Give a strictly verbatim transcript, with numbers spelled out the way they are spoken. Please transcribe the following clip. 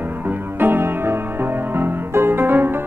(no speech)